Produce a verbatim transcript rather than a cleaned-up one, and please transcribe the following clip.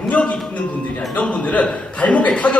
경력이 있는 분들이나 이런 분들은 발목에 타격.